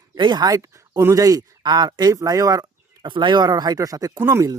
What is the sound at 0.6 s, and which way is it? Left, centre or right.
Speech, right.